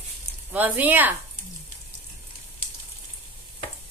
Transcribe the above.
Vozinha!